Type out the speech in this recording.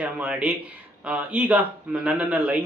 ಮಾಡಿ ಈಗ ನನ್ನನ್ನು ಲೈಂಗಿಕ.